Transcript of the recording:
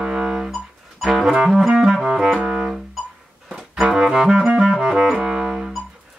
(no speech)